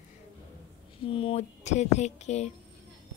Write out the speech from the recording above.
মধ্যে থেকে।